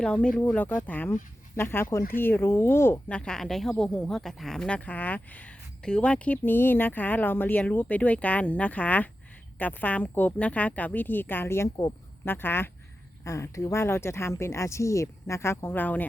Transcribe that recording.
เราไม่รู้เราก็ถามนะคะ คนที่รู้นะคะ อันใดเฮาบ่ฮู้เฮาก็ถามนะคะ ถือว่าคลิปนี้นะคะ เรามาเรียนรู้ไปด้วยกันนะคะ กับฟาร์มกบนะคะ กับวิธีการเลี้ยงกบนะคะ ถือว่าเราจะทำเป็นอาชีพนะคะของเราเนี่ย